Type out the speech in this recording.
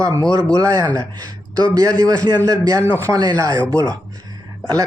મોર બોલાયા ને તો 2 દિવસની અંદર બેનનો ફોન ના આવ્યો, બોલો. એટલે.